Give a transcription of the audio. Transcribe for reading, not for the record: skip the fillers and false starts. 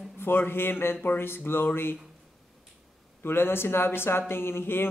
For Him and for His glory. Tulad ng sinabi sa ating in Him.